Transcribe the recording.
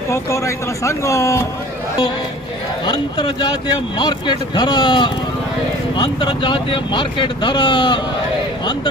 Cocoa రైతుల సంఘం. అంతర్జాతీయ మార్కెట్ ధర, అంతర్జాతీయ మార్కెట్ ధర.